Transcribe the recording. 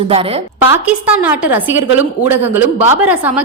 இருந்தாரு. பாகிஸ்தான் நாட்டு ரசிகர்களும் ஊடகங்களும் பாபர் அசாம